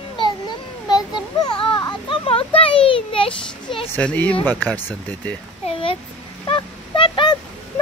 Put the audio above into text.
Benim bu adam o da iyileşecek. Sen iyi mi bakarsın dedi. Evet. Bak ben.